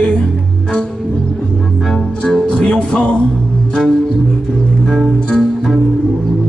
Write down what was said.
Triomphant.